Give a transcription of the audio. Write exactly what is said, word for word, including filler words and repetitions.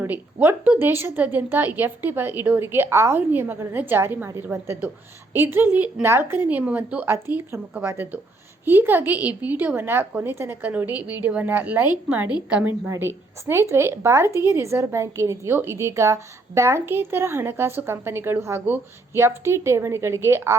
ನೋಡಿ, ಒಟ್ಟು ದೇಶದಾದ್ಯಂತ ಎಫ್ ಡಿ ಇಡೋರಿಗೆ ಆರು ನಿಯಮಗಳನ್ನು ಜಾರಿ ಮಾಡಿರುವಂಥದ್ದು. ಇದರಲ್ಲಿ ನಾಲ್ಕನೇ ನಿಯಮವಂತೂ ಅತಿ ಪ್ರಮುಖವಾದದ್ದು. ಹೀಗಾಗಿ ಈ ವಿಡಿಯೋವನ್ನ ಕೊನೆ ತನಕ ನೋಡಿ, ವಿಡಿಯೋವನ್ನ ಲೈಕ್ ಮಾಡಿ, ಕಮೆಂಟ್ ಮಾಡಿ. ಸ್ನೇಹಿತರೆ, ಭಾರತೀಯ ರಿಸರ್ವ್ ಬ್ಯಾಂಕ್ ಏನಿದೆಯೋ ಇದೀಗ ಬ್ಯಾಂಕೇತರ ಹಣಕಾಸು ಕಂಪನಿಗಳು ಹಾಗೂ ಎಫ್ ಡಿ ಠೇವಣಿಗಳಿಗೆ.